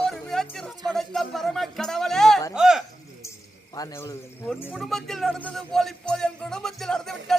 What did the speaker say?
ஒரு நேத்திரம் படைத்த பரம கடவுளே, உன் குடும்பத்தில் நடந்தது போல் இப்போது என் குடும்பத்தில் நடந்து விட்டது.